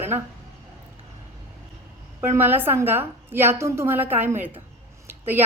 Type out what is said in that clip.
ना. पण मला सांगा, यातून तुम्हाला काय मिळतं? तर.